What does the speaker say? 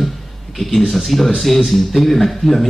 Que quienes así lo deseen se integren activamente.